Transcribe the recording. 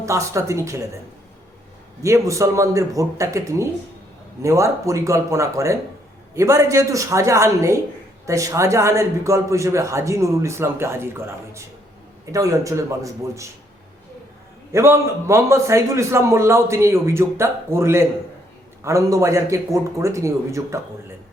তাসটা তিনি খেলে দেন, গিয়ে মুসলমানদের ভোটটাকে তিনি নেওয়ার পরিকল্পনা করেন। এবারে যেহেতু শাহজাহান নেই, তাই শাহজাহানের বিকল্প হিসেবে হাজি নুরুল ইসলামকে হাজির করা হয়েছে, এটা ওই অঞ্চলের মানুষ বলছে। এবং মোহাম্মদ সাইদুল ইসলাম মোল্লাও তিনি এই অভিযোগটা করলেন, আনন্দবাজারকে কোট করে তিনি এই অভিযোগটা করলেন।